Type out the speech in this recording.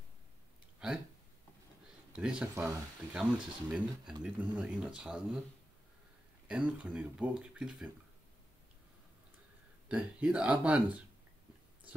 Hej. Jeg læser fra Det Gamle Testamente af 1931, 2. Krønikebog, kapitel 5. Da hele arbejdet,